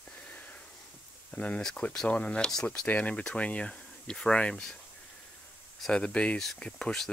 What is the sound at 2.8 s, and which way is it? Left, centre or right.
Speech, left.